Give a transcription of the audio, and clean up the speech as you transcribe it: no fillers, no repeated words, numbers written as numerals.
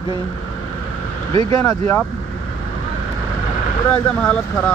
गई, भीग गए ना जी आप, पूरा एकदम हालत खराब।